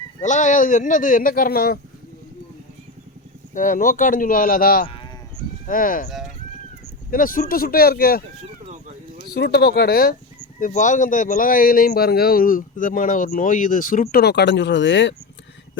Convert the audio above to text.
மிளகாயா இது என்னது, என்ன காரணம்? நோக்காடுன்னு சொல்லுவாங்களா அதா? என்ன சுருட்டு சுட்டையாக இருக்கு, சுருட்டை நோக்காடு. இது பாருங்க, இந்த மிளகாயிலையும் பாருங்க, ஒரு விதமான ஒரு நோய் இது, சுருட்டு நோக்காடுன்னு சொல்கிறது.